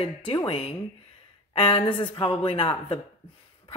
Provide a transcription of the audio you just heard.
Doing, and this is probably not the